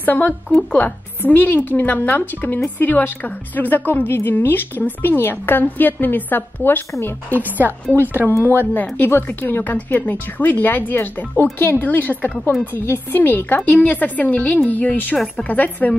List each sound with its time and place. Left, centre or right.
0.0 s a woman's voice: left